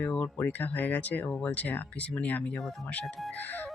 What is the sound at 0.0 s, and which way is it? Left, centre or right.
Speech, left.